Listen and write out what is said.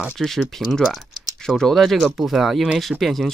支持平转。手肘的这个部分啊，因为是变形。